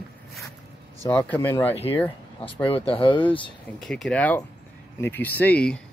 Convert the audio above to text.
So I'll come in right here, I'll spray with the hose and kick it out. And if you see,